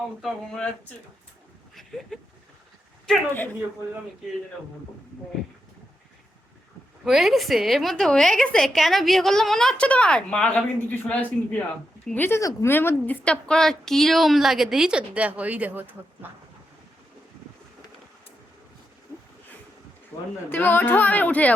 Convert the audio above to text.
কমে যাচ্ছে। কেন যে বিয়ে করলাম কে জানে ভুল। হয়ে গেছে, এর মধ্যে হয়ে গেছে। কেন বিয়ে করলাম মনে হচ্ছে তোমার? মা খাবি কিন্তু, তুই শোনাস কিন্তু বিয়া। বুঝেছো তো, ঘুমের মধ্যে ডিস্টার্ব করার কিরম লাগে দেখেছো? দেখো, এই দেখো থতমা। তুমি ওঠো, আমি উঠে যাবো।